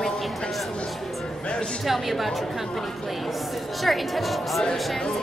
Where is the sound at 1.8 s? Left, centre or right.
Centre.